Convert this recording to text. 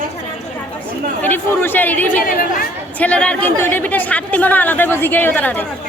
এটি পুরুষের, এটি ছেলেরার, কিন্তু এটির ভিতরে সাতটি মনে আলাদা বুঝি গিয়ে তারা।